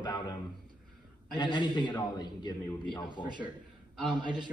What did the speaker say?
About him? Anything at all that you can give me would be helpful. For sure. I just